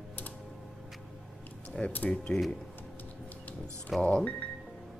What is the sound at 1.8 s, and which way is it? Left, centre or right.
Speech, centre.